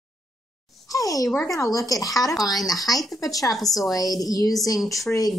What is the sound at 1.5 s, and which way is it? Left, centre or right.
Speech, left.